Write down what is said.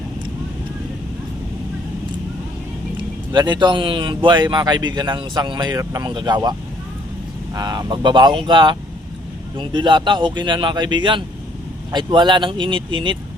Ganito ang buhay, mga kaibigan, ng isang mahirap na manggagawa. Magbabaong ka, yung dilata, okay na mga kaibigan. Kahit wala nang init-init.